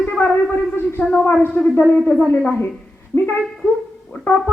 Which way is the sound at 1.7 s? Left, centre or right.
Left.